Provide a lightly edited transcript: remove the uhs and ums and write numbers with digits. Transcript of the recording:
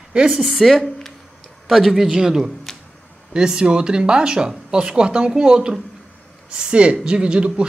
Esse C está dividindo esse outro embaixo, ó. Posso cortar um com o outro. C dividido por